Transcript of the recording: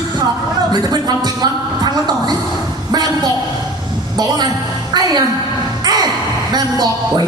หรือจะเป็นความจริงวะ ฟังมันต่อดิ แม่มึงบอกว่าไง ไอ้ไงแอ้ แม่มึงบอก โอ้ย